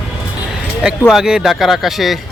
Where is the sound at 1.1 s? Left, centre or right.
Centre.